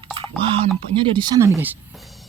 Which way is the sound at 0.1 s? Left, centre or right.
Centre.